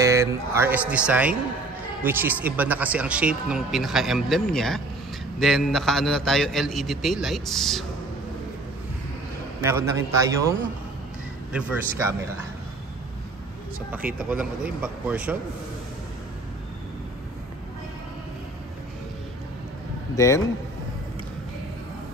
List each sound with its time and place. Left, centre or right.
0.0 s a man's voice: centre
9.6 s a man's voice: centre
11.5 s a man's voice: centre
13.9 s speech: centre
20.2 s a man's voice: centre